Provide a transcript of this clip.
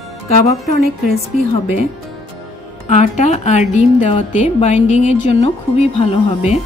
কাবাবটা অনেক ক্রিস্পি হবে। আটা আর ডিম দেওয়াতে বাইন্ডিংয়ের জন্য খুবই ভালো হবে।